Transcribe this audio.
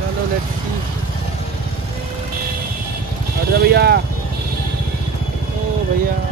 चलो let's see. हट जा भैया, ओ भैया।